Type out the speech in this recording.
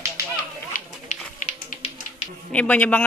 Ini banyak banget.